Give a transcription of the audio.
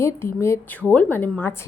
ডিমের ঝোল, মানে মাছের।